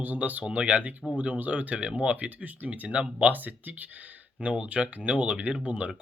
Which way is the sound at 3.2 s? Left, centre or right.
Right.